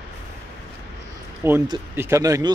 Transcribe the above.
Und ich kann euch nur